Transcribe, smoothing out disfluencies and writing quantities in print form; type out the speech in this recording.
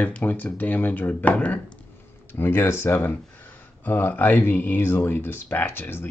Points of damage or better. And we get a 7. Ivy easily dispatches the